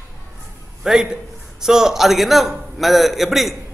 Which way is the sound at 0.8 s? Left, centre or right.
Centre.